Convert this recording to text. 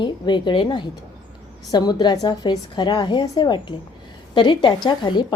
वेगळे नाहीत. समुद्राचा फेस खरा आहे असे वाटले तरी त्याच्याखाली.